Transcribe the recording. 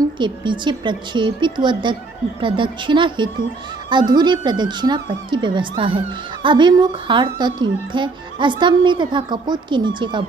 के पीछे प्रक्षेपित व प्रदक्षिणा हेतु अधूरे प्रदक्षिणा पथ की व्यवस्था है। अभिमुख हार तत्व युक्त है। स्तंभ में तथा कपोत के नीचे का।